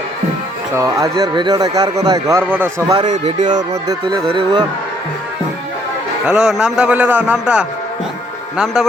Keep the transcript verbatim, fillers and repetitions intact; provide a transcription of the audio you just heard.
তো আজকের ভিডিওটা কার কোথায় ঘর বড় সবারই ভিডিওর মধ্যে তুলে ধরিব। হ্যালো, নামটা বলে দাও, নামটা নামটা।